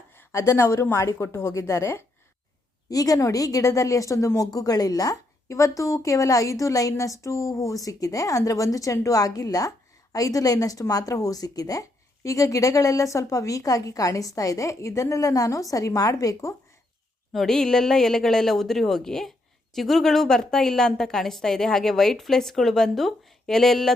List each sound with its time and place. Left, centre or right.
0.2 s a woman's voice: left
2.9 s a woman's voice: left
17.3 s a woman's voice: centre